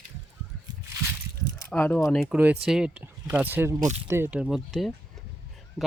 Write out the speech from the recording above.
আরও অনেক রয়েছে গাছের মধ্যে, এটার মধ্যে।